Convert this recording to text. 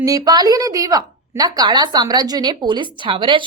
નેપાલી અને દેવાના કાળા સામ્રાજ્યને પોલીસ છાવરે છે.